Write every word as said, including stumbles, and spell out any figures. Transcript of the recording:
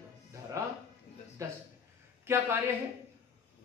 धारा दस में। क्या कार्य है?